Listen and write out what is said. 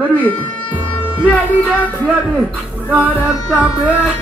Lady them fear me, now them can break.